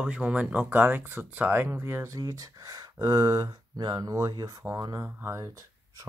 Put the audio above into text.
Habe ich im Moment noch gar nichts zu zeigen, wie ihr seht. Ja, nur hier vorne halt.